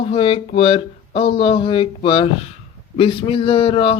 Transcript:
Ekber, Allahu Ekber. Bismillahirrahmanirrahim.